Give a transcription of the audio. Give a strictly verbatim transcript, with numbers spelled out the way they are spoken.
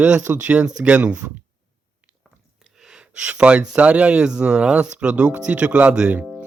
Tysięcy genów. Szwajcaria jest znana z produkcji czekolady.